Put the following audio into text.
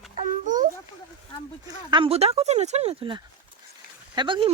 आंबू दाखवते ना, चल ना तुला. हे बघ ही.